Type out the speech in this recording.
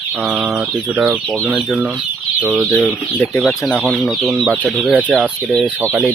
কিছুটা প্রবলেমের জন্য। তো দেখতে পাচ্ছেন এখন নতুন বাচ্চা ঢুকে গেছে আজকের সকালেই।